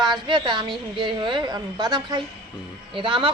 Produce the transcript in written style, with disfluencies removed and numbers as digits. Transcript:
আসবে, তা আমি এখন বের হয়ে আমি বাদাম খাই। এটা আমার।